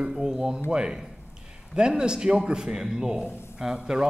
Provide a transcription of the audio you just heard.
All one way. Then there's geography and law. There